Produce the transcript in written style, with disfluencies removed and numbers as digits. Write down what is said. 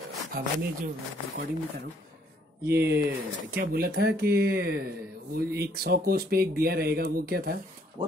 हवा ने जो रिकॉर्डिंग भी करो, ये क्या बोला था कि वो एक 100 कोस पे एक दिया रहेगा, वो क्या था?